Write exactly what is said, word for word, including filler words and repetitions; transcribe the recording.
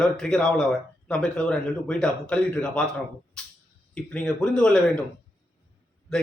Trigger ஆகல அவன். நான் போய் கழுவுறேன்னு சொல்லிட்டு போயிட்டா. கழுவிட்டு இருக்கா பாத்திரம். இப்போ நீங்கள் புரிந்து கொள்ள வேண்டும்.